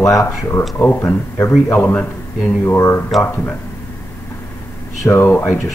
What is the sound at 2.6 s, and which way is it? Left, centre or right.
Speech, left.